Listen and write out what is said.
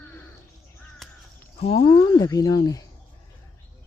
หอมแต่พี่น้องนี่